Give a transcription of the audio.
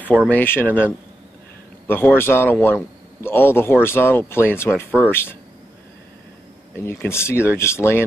Formation, and then the horizontal one, all the horizontal planes went first. And you can see they're just laying